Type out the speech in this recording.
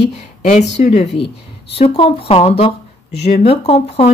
Elle se levait. Se comprendre, je me comprenais.